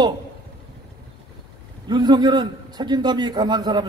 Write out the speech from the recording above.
윤석열은 책임감이 강한 사람입니다.